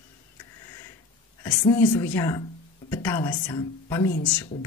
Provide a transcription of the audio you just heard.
Снизу я пыталась поменьше убрать.